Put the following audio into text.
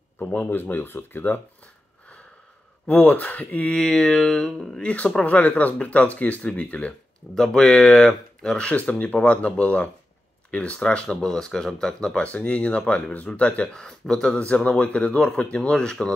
По-моему, Измаил все-таки, да? Вот, и их сопровождали как раз британские истребители, дабы рашистам неповадно было или страшно было, скажем так, напасть. Они и не напали. В результате вот этот зерновой коридор хоть немножечко, но